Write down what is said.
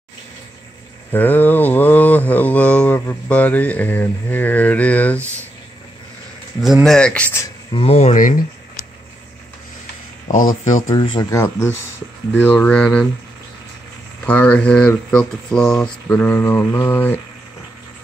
Hello, hello everybody, and here it is the next morning. All the filters, I got this deal running. Pirate Head filter floss, been running all night.